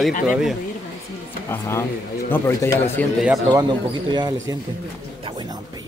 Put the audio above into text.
Todavía. Ajá. No, pero ahorita ya le siente, ya probando un poquito ya le siente. Está buena, don Pello.